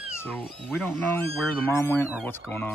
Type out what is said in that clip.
So we don't know where the mom went or what's going on.